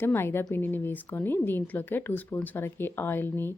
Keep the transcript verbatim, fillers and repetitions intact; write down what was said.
మైదా పిండిని వేసుకొని దీంట్లోకి టూ స్పూన్స్ వరకు ఆయిల్ని.